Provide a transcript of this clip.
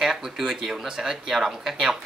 Khác, buổi trưa chiều nó sẽ dao động khác nhau.